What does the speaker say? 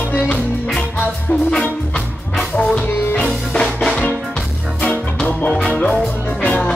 Thing I feel, oh yeah. No more lonely nights.